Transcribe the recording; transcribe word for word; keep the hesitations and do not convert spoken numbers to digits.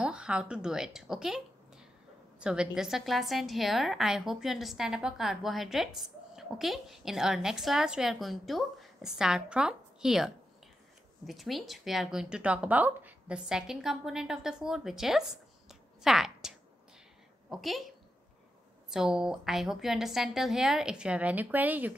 How to do it. Okay. So with this the class end here. I hope you understand about carbohydrates. Okay. In our next class we are going to start from here, which means we are going to talk about the second component of the food, which is fat. Okay. So I hope you understand till here. If you have any query, you